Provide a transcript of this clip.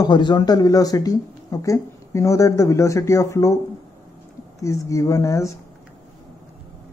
Horizontal velocity, okay, we know that the velocity of flow is given as